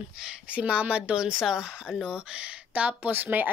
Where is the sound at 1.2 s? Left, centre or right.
Centre; by 3.5 s right.